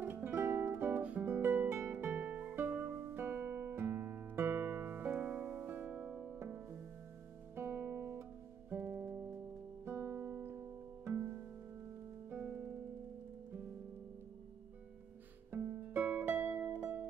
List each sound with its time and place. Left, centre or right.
0.0 s music: right
1.2 s guitar: right
1.8 s music: right
5.9 s music: centre
7.5 s music: right
9.0 s music: right
9.8 s guitar: right
11.1 s harp: right
15.8 s music: right